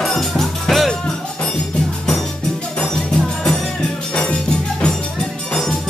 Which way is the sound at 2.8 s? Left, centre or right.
Centre.